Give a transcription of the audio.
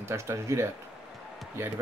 Tentar chutar direto. E aí ele vai.